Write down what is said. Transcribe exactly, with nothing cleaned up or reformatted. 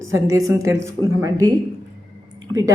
సందేశం తెలుసుకుందామండి. బిడ్డ.